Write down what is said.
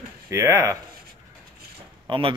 Yeah. All my